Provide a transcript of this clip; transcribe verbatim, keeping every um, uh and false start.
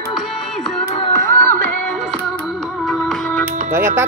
Đấy, em tắt.